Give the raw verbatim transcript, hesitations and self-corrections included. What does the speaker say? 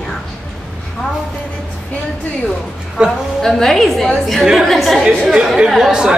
How did it feel to you? How Amazing. Was Yeah, it, it, it was.